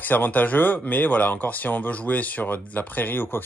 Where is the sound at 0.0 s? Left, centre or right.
Left.